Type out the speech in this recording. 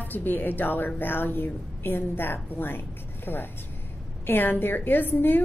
To be a dollar value in that blank. Correct. And there is new